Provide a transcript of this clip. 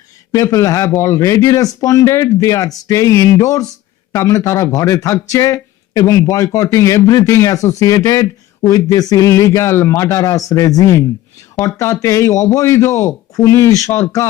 People have already responded, they are staying indoors, তার মানে তারা ঘরে থাকছে, এবং boycotting everything associated with this illegal murderous regime, অর্থাৎ এই অবৈধ খুনি সরকার।